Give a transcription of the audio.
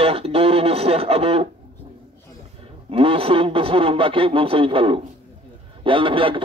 Jëwriñu Cheikh Abo muy Serigne Bassirou Mbacké moom Serigne Fallou, yàlla na fi yàgg.